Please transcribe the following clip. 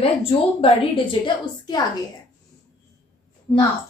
है जो बड़ी डिजिट है उसके आगे है। नाउ.